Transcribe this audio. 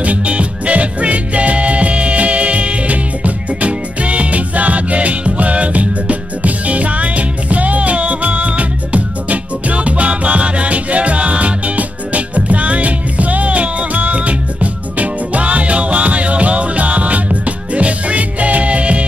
Every day, things are getting worse. Time's so hard. Look for Mad and Gerard. Time's so hard. Why, oh, why, oh, Lord. Every day.